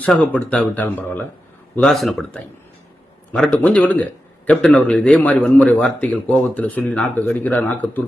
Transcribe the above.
உற்சாகப்படுத்தாவிட்டாலும் பரவாயில்ல, உதாசீனப்படுத்தாங்க. வரட்டும், கொஞ்சம் விடுங்க. கேப்டன் அவர்கள் இதே மாதிரி வன்முறை வார்த்தைகள் கோபத்தில் சொல்லி நாக்க கடிக்கிறார், நாக்க.